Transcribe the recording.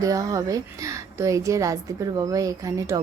দেওয়া হবে। তো এই যে রাজদীপের বাবা এখানে।